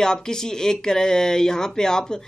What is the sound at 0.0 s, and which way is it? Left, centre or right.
Speech, centre.